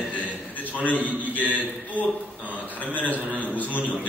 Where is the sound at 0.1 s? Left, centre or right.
Left.